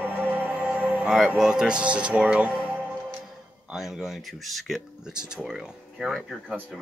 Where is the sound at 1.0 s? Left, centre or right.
Centre; by 2.7 s right.